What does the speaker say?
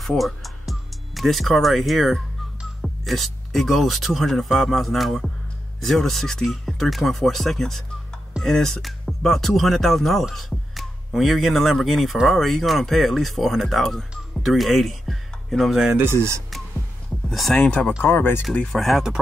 Before. This car right here, it goes 205 miles an hour, 0 to 60, 3.4 seconds, and it's about $200,000. When you're getting a Lamborghini Ferrari, you're gonna pay at least $400,000, 380. You know what I'm saying? This is the same type of car basically for half the price.